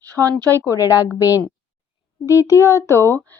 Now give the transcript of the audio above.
সঞ্চয় করে রাখবেন। দ্বিতীয়ত,